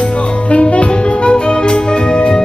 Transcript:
(no speech)